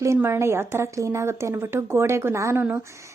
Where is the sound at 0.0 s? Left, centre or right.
Right.